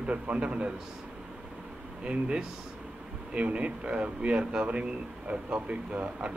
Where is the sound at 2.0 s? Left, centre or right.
Right.